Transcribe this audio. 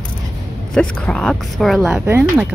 Is this Crocs for 11? Like